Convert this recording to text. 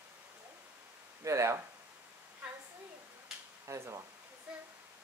没有了。还是有。还有什么？可是。